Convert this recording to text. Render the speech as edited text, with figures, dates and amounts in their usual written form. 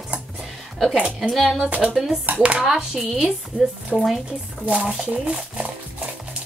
Okay, and then let's open the squashies, the swanky squashies.